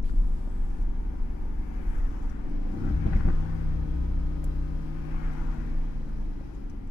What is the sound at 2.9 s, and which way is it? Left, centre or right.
Vehicle, left.